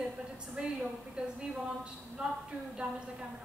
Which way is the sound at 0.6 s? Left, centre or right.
Centre.